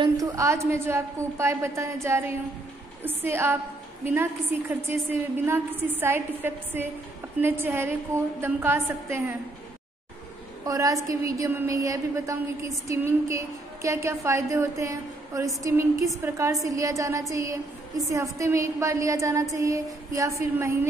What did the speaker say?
परंतु आज मैं जो आपको उपाय बताने जा रही हूँ उससे आप बिना किसी खर्चे से, बिना किसी साइड इफ़ेक्ट से अपने चेहरे को दमका सकते हैं। और आज के वीडियो में मैं यह भी बताऊंगी कि स्टीमिंग के क्या क्या फ़ायदे होते हैं और स्टीमिंग किस प्रकार से लिया जाना चाहिए, इसे हफ्ते में एक बार लिया जाना चाहिए या फिर महीने।